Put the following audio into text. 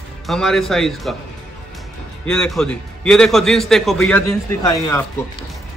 हमारे साइज का। ये देखो जी, ये देखो जींस देखो भैया, जींस दिखाएंगे आपको।